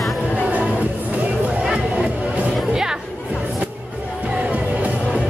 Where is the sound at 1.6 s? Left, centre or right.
Centre.